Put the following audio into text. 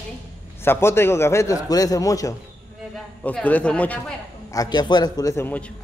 Zapote con café te oscurece mucho. ¿Verdad? Oscurece mucho. Aquí afuera oscurece mucho.